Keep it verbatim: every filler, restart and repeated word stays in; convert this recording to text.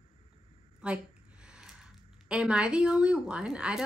Like, am I the only one? I don't.